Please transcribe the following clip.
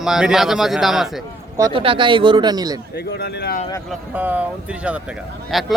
মাঝামাঝি দাম আছে। কত টাকা এই গরুটা নিলেন? এই গরুটা নিলাম 1,29,000 টাকা। এক।